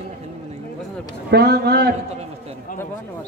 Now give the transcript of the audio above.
5-8।